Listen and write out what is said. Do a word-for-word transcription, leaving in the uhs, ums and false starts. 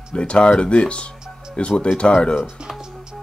They tired of this. It's what they tired of.